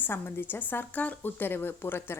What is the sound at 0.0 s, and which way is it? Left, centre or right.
A woman's voice, left.